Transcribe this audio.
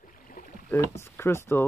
It's Crystal.